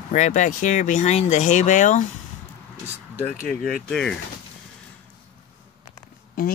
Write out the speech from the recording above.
Right back here behind the hay bale. This duck egg right there. And